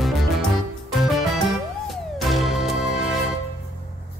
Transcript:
(no speech)